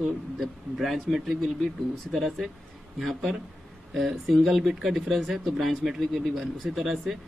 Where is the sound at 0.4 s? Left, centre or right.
Centre.